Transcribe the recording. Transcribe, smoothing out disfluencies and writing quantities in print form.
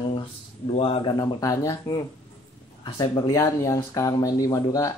Dua gelandang bertahannya Asep Berlian yang sekarang main di Madura